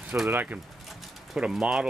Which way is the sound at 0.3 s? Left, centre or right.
Right.